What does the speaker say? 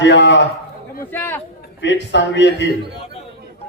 या पेठ सांगवी येथील.